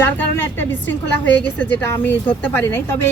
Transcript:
যার কারণে একটা বিশৃঙ্খলা হয়ে গেছে, যেটা আমি ধরতে পারি নাই। তবে।